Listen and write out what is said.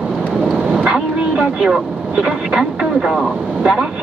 ハイウェイラジオ東関東道。